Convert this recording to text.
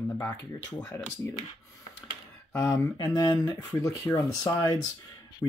In the back of your toolhead as needed. And then if we look here on the sides, we